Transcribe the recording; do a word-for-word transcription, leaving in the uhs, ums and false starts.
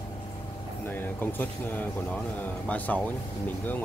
Này là công suất của nó là ba mươi sáu nhé. Thì mình cứ.